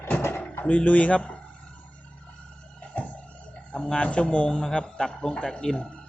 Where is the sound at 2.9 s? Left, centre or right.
Left.